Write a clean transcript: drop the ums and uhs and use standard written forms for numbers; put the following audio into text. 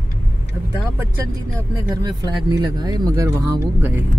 अमिताभ बच्चन जी ने अपने घर में फ्लैग नहीं लगाए, मगर वहाँ वो गए।